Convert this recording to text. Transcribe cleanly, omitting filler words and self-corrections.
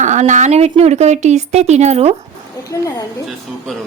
నానబెట్టిన ఉడకబెట్టి ఇస్తే తినరు. ఎట్లున్నదండి? సూపర్.